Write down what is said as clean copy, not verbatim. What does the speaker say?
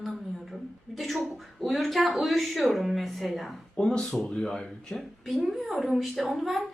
Uyanamıyorum. Bir de çok uyurken uyuşuyorum mesela. O nasıl oluyor Aybüke? Bilmiyorum işte onu ben.